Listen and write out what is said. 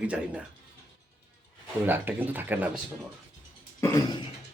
জানি না, ওই রাগটা কিন্তু থাকে না বেশিক্ষণ ওর।